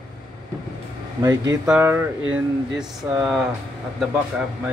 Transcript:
My guitar in this at the back of my